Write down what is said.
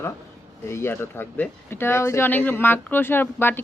এই ইয়াটা থাকবে। এটা ওই যে অনেক মাকড়সার বাটিক।